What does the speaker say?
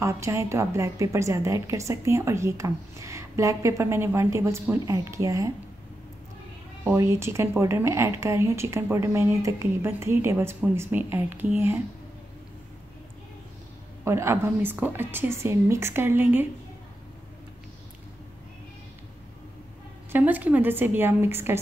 आप चाहें तो आप ब्लैक पेपर ज़्यादा ऐड कर सकते हैं और ये कम। ब्लैक पेपर मैंने 1 टेबलस्पून ऐड किया है। और ये चिकन पाउडर मैं ऐड कर रही हूँ। चिकन पाउडर मैंने तकरीबन 3 टेबलस्पून इसमें ऐड किए हैं। और अब हम इसको अच्छे से मिक्स कर लेंगे। चम्मच की मदद से भी आप मिक्स कर।